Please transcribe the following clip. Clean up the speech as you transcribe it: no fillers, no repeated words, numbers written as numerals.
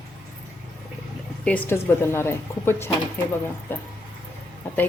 टेस्टच बदलणार आहे. खूपच छान. हे बघा आता. आता.